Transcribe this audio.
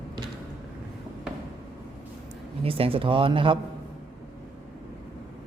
อันนี้แสงสะท้อนนะครับ